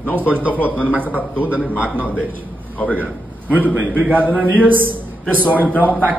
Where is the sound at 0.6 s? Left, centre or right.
Left.